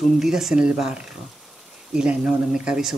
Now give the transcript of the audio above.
Hundidas en el barro y la enorme cabeza.